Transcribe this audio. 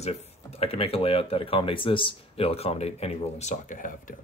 If I can make a layout that accommodates this, it'll accommodate any rolling stock I have down.